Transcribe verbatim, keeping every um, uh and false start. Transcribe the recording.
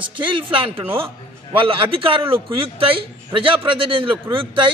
Steel ప్లాంట్ను వాళ్ళ అధికారులు కుయుక్తై, ప్రజాప్రతినిధులు కుయుక్తై.